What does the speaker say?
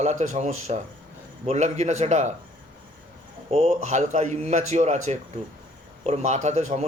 গলাতে সমস্যা, বললাম কি না সেটা? ও হালকা ইম্যাচিওর আছে একটু, ওর মাথাতে সমস্যা।